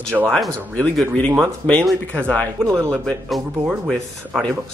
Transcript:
July was a really good reading month, mainly because I went a little bit overboard with audiobooks.